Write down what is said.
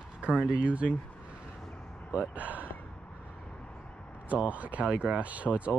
Currently using, but it's all Kaligrass, so it's